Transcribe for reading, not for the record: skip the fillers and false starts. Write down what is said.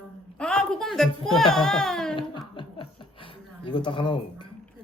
아, 그건 내 거야. 이거 딱 하나만 먹게.